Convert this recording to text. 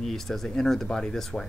Yeast as they enter the body this way.